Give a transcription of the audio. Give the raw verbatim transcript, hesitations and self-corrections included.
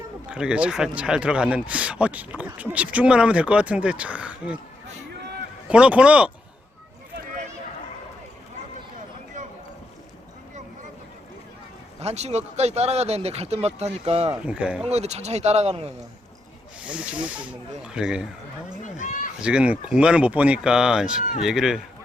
그러게 잘, 잘 들어갔는데 어, 좀 집중만 하면 될 것 같은데 참. 이게. 코너 코너. 한 친구가 끝까지 따라가야 되는데 갈듯 말듯 하니까 그러니까요. 형구이도 천천히 따라가는 거예요. 먼저 지를 수 있는데. 그러게. 아직은 공간을 못 보니까 얘기를.